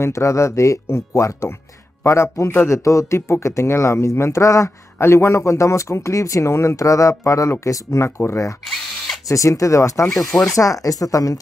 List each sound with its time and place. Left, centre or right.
0.0 s speech: left
10.0 s speech: centre
10.4 s speech: left